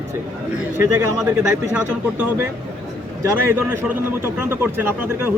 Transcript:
সে জায়গায় আমাদেরকে দায়িত্বশীল আচরণ করতে হবে। যারা এই ধরনের ষড়যন্ত্র চক্রান্ত করছেন, আপনাদেরকে।